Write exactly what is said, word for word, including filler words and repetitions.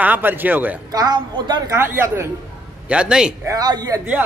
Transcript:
कहाँ परिचय हो गया? कहाँ उधर कहाँ याद नहीं। याद नहीं? ये दिया।